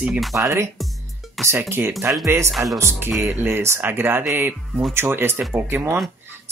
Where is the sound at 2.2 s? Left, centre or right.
Right.